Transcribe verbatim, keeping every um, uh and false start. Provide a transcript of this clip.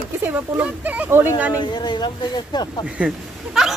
Kasi mapunog uling ani.